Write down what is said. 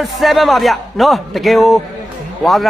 7ပါဗျနော်။တကယ်ကိုဝါသ